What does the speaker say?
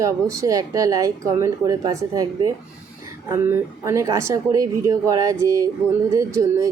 অবশ্যই একটা like comment করে পাশে থাকবে। আমি অনেক আশা করেই ভিডিও করা যে বন্ধুদের জন্য।